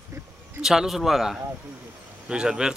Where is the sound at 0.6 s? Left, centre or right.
Centre.